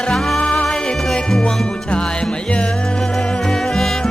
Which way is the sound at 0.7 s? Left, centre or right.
Centre.